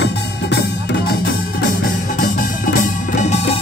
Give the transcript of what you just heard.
(no speech)